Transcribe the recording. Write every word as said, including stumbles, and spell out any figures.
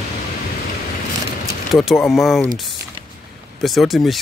Total amount, pesa yote.